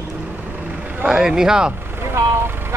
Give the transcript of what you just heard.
Hey, 你好。你好。